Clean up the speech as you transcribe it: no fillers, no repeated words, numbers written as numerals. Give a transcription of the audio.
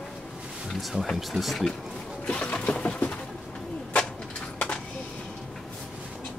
This is how hamsters sleep.